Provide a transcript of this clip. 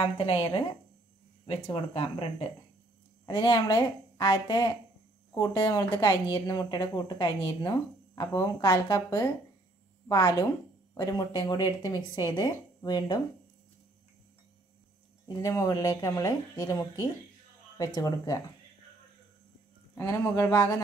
രണ്ടാമത്തെ ലെയർ വെച്ച് കൊടുക്കാം ബ്രെഡ്. അതിന് നമ്മൾ ആദ്യത്തെ കൂട്ട് നമ്മളത് കഴിഞ്ഞിരുന്നു, മുട്ടയുടെ കൂട്ട് കഴിഞ്ഞിരുന്നു. അപ്പോൾ കാൽ കപ്പ് പാലും ഒരു മുട്ടയും കൂടി എടുത്ത് മിക്സ് ചെയ്ത് വീണ്ടും ഇതിന്റെ മുകളിലേക്ക് നമ്മൾ ഇതിൽ മുക്കി വെച്ച് കൊടുക്കുക. അങ്ങനെ മുകൾ ഭാഗം.